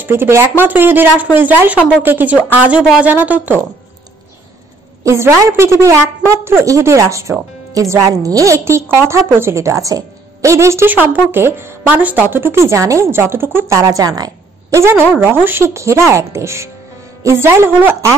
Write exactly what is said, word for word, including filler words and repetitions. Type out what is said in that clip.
পৃথিবীর একমাত্র ইহুদি রাষ্ট্র ইসরায়েল সম্পর্কে কিছু আজব অজানা তথ্য। ইসরায়েল পৃথিবীর একমাত্র ইহুদি রাষ্ট্র। ইসরায়েল নিয়ে একটি কথা প্রচলিত আছে, এই দেশটি সম্পর্কে মানুষ ততটুকুই জানে যতটুকু তারা জানায়। এ যেন রহস্যে ঘেরা এক দেশ। ইসরায়েল হলো এক।